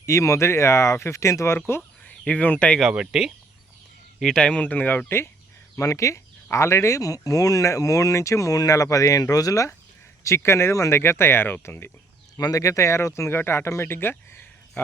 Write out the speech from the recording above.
ఈ మొదటి 15th వరకు ఇవి ఉంటాయి కాబట్టి, ఈ టైం ఉంటుంది కాబట్టి మనకి ఆల్రెడీ 3 నుంచి 3 నెలల 15 రోజుల చిక్ అనేది మన దగ్గర తయారవుతుంది. కాబట్టి ఆటోమేటిక్గా.